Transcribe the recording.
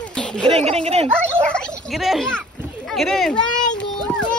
Get in, get in, get in. Get in. Get in.